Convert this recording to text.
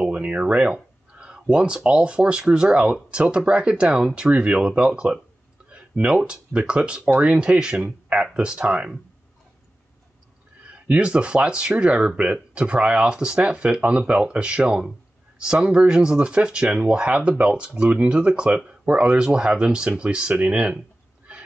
Linear rail. Once all four screws are out, tilt the bracket down to reveal the belt clip. Note the clip's orientation at this time. Use the flat screwdriver bit to pry off the snap fit on the belt as shown. Some versions of the 5th gen will have the belts glued into the clip, where others will have them simply sitting in.